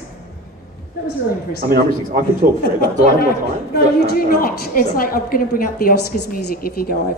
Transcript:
That was really impressive. I mean, I could talk forever. Do I have more time? No, you do not. It's like I'm going to bring up the Oscars music if you go over.